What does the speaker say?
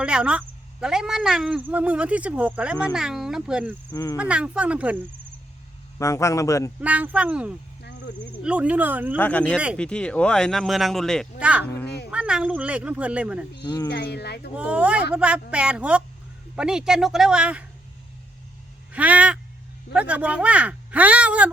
แล้วเนาะก็เลยมานั่งเมื่อมื้อวันที่16ก็เลยมานั่งน้ำเพิ่น มานั่งฟังน้ำเพิ่น นั่งฟังน้ำเพิ่น นั่งฟัง นั่งรุ่นอยู่นี่ รุ่นอยู่เนอะ พากันเฮ็ดพิธีโอ้ไอ้น้ำมือนางรุ่นเลข จ้า มานั่งรุ่นเลขน้ำเพิ่นเลยมื้อนั้น ดีใจหลายตรงๆ โอ้ยเพิ่นว่า86วันนี้เจนุกก็เลยว่า5เพิ่นก็บอกว่า5ว่าซั่น